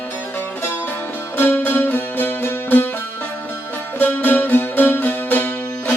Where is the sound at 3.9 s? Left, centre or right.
Left.